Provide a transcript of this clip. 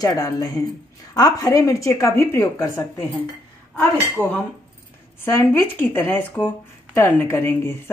डाल रहे हैं। आप हरे मिर्चे का भी प्रयोग कर सकते हैं। अब इसको हम सैंडविच की तरह इसको टर्न करेंगे।